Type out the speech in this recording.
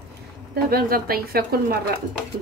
دابا نبدا نطيب فيها كل مرة.